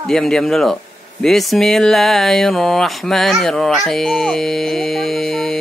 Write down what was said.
Diam-diam dulu. Bismillahirrahmanirrahim.